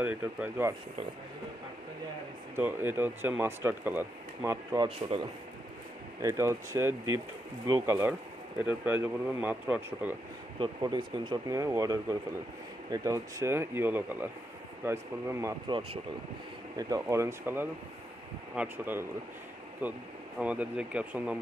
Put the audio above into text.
এটার প্রাইসও 800 টাকা। তো এটা হচ্ছে মাস্টার্ড কালার, মাত্র 800 টাকা। এটা হচ্ছে deep blue colour, এটার প্রাইসও পড়বে মাত্র 800 টাকা। চটপট স্ক্রিনশট নিয়ে অর্ডার করে ফেলেন। এটা হচ্ছে yellow colour, price পড়বে মাত্র 800 টাকা। এটা অরেঞ্জ কালার, 800 টাকা করে। তো আমাদের যে ক্যাপশন নাম্বার।